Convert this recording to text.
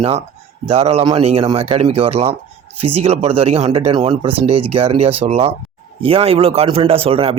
தாராளமாக நீங்கள் நம்ம அகாடமிக்கு வரலாம். ஃபிசிக்கலை பொறுத்த வரைக்கும் 101% கேரண்டியாக சொல்லலாம். ஏன் இவ்வளோ கான்ஃபிடென்ட்டாக சொல்கிறேன்?